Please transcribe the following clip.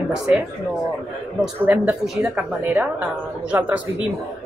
De ser, no els podem defugir de cap manera. Nosaltres vivim.